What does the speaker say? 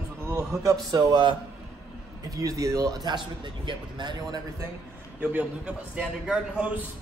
With a little hookup, so if you use the little attachment that you get with the manual and everything, you'll be able to hook up a standard garden hose.